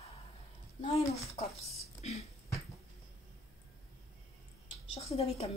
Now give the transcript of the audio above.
Nine of Cups. الشخص ده بيكمل.